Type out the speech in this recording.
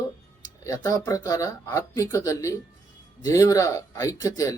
ಯಥಾ ಪ್ರಕಾರ ಆತ್ಮಿಕದಲ್ಲಿ ದೇವರ ಐಕ್ಯತೆಯಲ್ಲಿ.